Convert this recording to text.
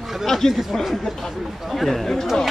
아, 이렇게 보내는 게 다. 예.